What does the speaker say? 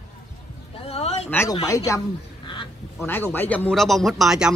Trời ơi, Hồi nãy còn 700. Hồi nãy còn 700 mua đá bông hết 300.